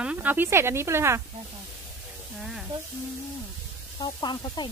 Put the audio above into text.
เอาพิเศษอันนี้ไปเลยค่ะ ชอบความเขาใส่